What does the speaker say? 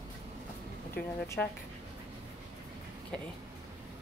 I'll do another check. Okay.